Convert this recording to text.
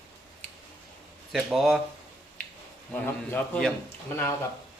แซ่บบอ ครับเดี๋ยวเพิ่ม เยี่ยม มะนาวกับ